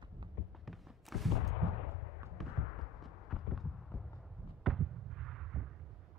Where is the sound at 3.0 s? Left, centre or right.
Centre.